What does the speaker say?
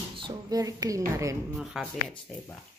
So, very clean na rin mga cabinets, diba?